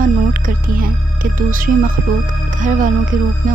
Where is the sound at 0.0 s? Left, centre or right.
Right.